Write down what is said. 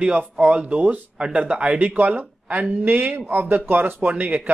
of all those under the ID column and name of the corresponding account.